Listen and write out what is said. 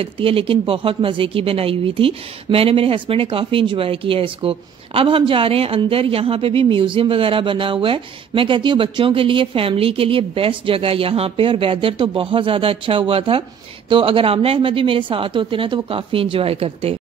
लगती है, लेकिन बहुत मज़े की बनाई हुई थी। मैंने मेरे हस्बैंड ने काफ़ी इंजॉय किया इसको। अब हम जा रहे हैं अंदर, यहाँ पे भी म्यूजियम वगैरह बना हुआ है। मैं कहती हूँ बच्चों के लिए, फैमिली के लिए बेस्ट जगह है यहाँ पे। और वेदर तो बहुत ज़्यादा अच्छा हुआ था, तो अगर आमना अहमद भी मेरे साथ होते ना तो वो काफ़ी इंजॉय करते।